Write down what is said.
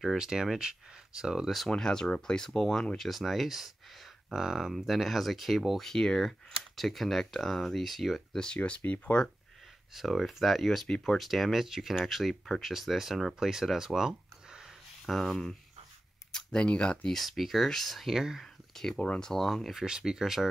Is damaged. So this one has a replaceable one, which is nice. Then it has a cable here to connect this USB port. So if that USB port's damaged, you can actually purchase this and replace it as well. Then you got these speakers here. The cable runs along. If your speakers are